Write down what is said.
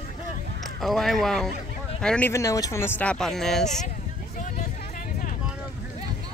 Oh, I won't. I don't even know which one the stop button is.